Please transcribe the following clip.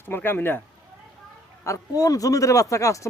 Customer আমি না। আর কোন জমিদারের বাচ্চা কাস্টমার।